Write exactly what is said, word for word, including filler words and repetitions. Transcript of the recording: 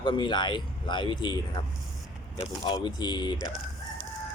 ก็มีหลายหลายวิธีนะครับ เดี๋ยวผมเอาวิธีแบบ